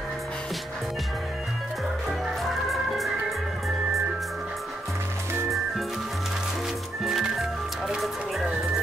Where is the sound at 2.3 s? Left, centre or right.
Centre.